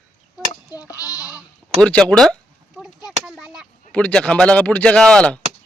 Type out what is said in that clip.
पुढच्या खांबाला. पुढच्या कुठं? पुढच्या खांबाला. पुढच्या खांबाला का पुढच्या गावाला?